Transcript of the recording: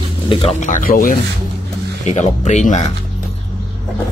ដូចក្របខ្លាឃ្លោកហ្នឹងគេក្លុកប្រេងបាទ។